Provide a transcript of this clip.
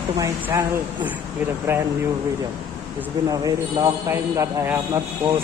To my channel with a brand new video. It's been a very long time that I have not posted.